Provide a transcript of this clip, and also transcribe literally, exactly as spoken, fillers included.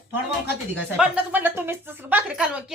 तोंड मारून खाते ती काय साहेब? म्हणणंच म्हणलं तुम्हीच तसलं भाकरी कालवण.